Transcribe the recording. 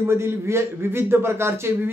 मधील विविध प्रकारचे विविध.